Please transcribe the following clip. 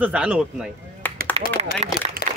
जाणं होत नाही. Thank you.